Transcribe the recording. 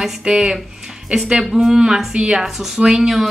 Este boom así a sus sueños.